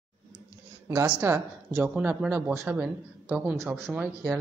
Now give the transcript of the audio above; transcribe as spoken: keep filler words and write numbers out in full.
গাছটা যখন আপনারা বসাবেন তখন সবসময় খেয়াল।